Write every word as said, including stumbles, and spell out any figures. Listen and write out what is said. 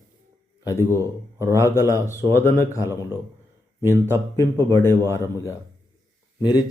అదిగో రాగల శోధన కాలంలో మేము తప్పింపబడే వారముగా మీరు.